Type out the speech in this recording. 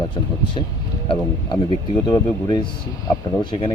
নির্বাচন হচ্ছে এবং আমি ব্যক্তিগতভাবে ঘুরে এসেছি, আপনারাও সেখানে।